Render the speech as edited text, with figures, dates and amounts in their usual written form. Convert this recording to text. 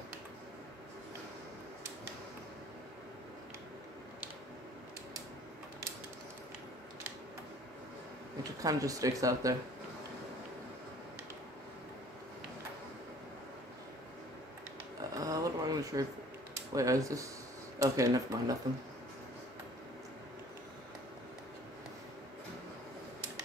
It just kind of just sticks out there. What am I going to trade for? Wait, is this... Okay, never mind, nothing.